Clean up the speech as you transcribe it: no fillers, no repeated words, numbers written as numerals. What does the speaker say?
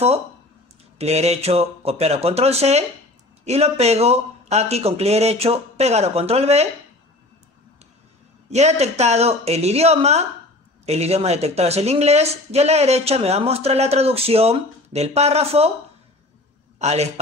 Clic derecho, copiar o control C, y lo pego aquí con clic derecho, pegar o control V. Y he detectado el idioma detectado es el inglés, y a la derecha me va a mostrar la traducción del párrafo al español.